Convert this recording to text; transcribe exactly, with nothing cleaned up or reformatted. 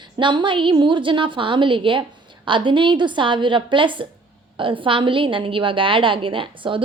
ನಮ್ಮ ಈ ಮೂರು ಜನ ಫ್ಯಾಮಿಲಿಗೆ ಹದಿನೈದು ಸಾವಿರ ಪ್ಲಸ್ ಫ್ಯಾಮಿಲಿ ನನಗಿವಾಗ ಆ್ಯಡ್ ಆಗಿದೆ. ಸೊ ಅದು.